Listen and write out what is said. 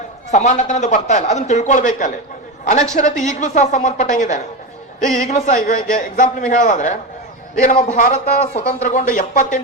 ಸಮಾನತೆ ಅನ್ನೋದು ಬರ್ತಾ ಇಲ್ಲ. ಅದನ್ನ ತಿಳ್ಕೊಳ್ಬೇಕಲ್ಲಿ. ಅನಕ್ಷರತೆ ಈಗಲೂ ಸಹ ಸಂಬಂಧಪಟ್ಟಂಗಿದೆ. ಈಗಲೂ ಸಹ ಈಗ ಎಕ್ಸಾಂಪಲ್ ನಿಮಗೆ ಹೇಳೋದಾದ್ರೆ, ಈಗ ನಮ್ಮ ಭಾರತ ಸ್ವತಂತ್ರಗೊಂಡು 78.